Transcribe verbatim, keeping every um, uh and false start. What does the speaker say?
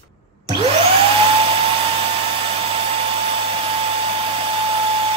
(no speech)